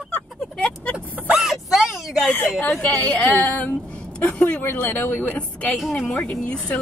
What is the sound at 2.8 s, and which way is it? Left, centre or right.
Speech, left.